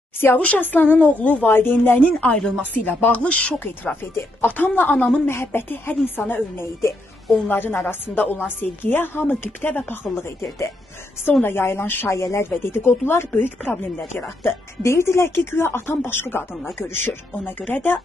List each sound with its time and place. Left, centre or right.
0.4 s a woman's voice: left
0.7 s speech: left
0.9 s a woman's voice: left
1.5 s speech: left
2.3 s speech: centre
2.8 s speech: left
4.0 s speech: left
4.5 s speech: left
5.2 s speech: left
11.4 s speech: left
12.1 s speech: left
12.4 s speech: left
13.6 s speech: left